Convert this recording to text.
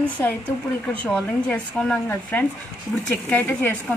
అయితే ఇప్పుడు ఇక్కడ సోల్డరింగ్ చేసుకున్నాం కదా ఫ్రెండ్స్, ఇప్పుడు చెక్ అయితే చేసుకుందాం.